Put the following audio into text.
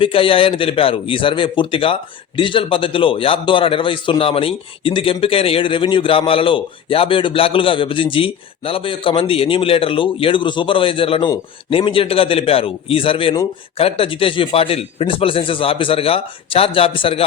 ఎంపికయ్యాయని తెలిపారు. ఈ సర్వే పూర్తిగా డిజిటల్ పద్ధతిలో యాప్ ద్వారా నిర్వహిస్తున్నామని, ఇందుకు ఎంపికైన 7 రెవెన్యూ గ్రామాలలో 57 బ్లాకులుగా విభజించి 41 మంది ఎన్యూమిలేటర్లు, 7 సూపర్వైజర్లను నియమించినట్టుగా తెలిపారు. ఈ సర్వేను collector Jitesh V Patil principal census ఆఫీసర్గా, ఛార్జ్ ఆఫీసర్గా.